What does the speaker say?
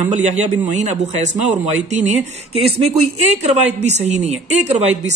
Humble, Yahya बिन मुईन, अबू खैसमा और मुआइती ने कि इसमें कोई एक रवायत भी सही नहीं है, एक रवायत भी।